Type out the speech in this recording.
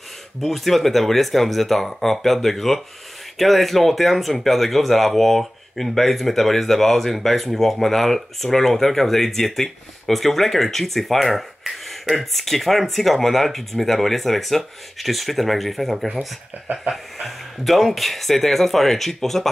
Booster votre métabolisme quand vous êtes en perte de gras. Quand vous êtes long terme sur une perte de gras, vous allez avoir une baisse du métabolisme de base et une baisse au niveau hormonal sur le long terme quand vous allez diéter. Donc ce que vous voulez avec un cheat, c'est faire un petit kick, faire un petit kick hormonal puis du métabolisme avec ça. Je t'ai soufflé tellement que j'ai fait, ça n'a aucun sens. Donc, c'est intéressant de faire un cheat pour ça. Par